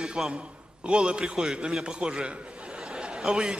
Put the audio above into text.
К вам голая приходит, на меня похожая. А вы